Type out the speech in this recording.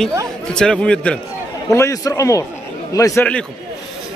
3100 درهم. والله يسر أمور، الله يسهل عليكم.